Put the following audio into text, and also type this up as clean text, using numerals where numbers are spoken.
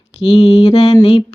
கீரனை.